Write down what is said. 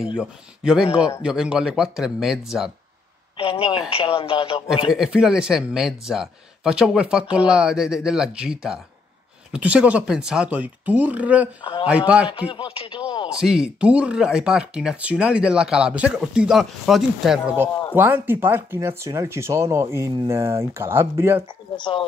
Io vengo alle 4:30. E andiamo insieme all'andata pure. E fino alle 6:30. Facciamo quel fatto là della gita. Tu sai cosa ho pensato? Tour ai parchi. Come porti tu? Sì, tour ai parchi nazionali della Calabria. Allora ti interrogo, quanti parchi nazionali ci sono in Calabria? Lo so.